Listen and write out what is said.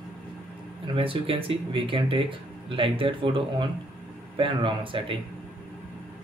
And once you can see, we can take like that photo on panorama setting.